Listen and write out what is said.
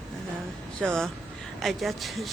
So I just.